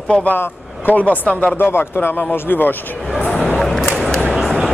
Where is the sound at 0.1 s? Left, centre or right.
Left.